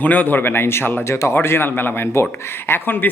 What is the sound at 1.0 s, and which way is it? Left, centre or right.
Speech, left.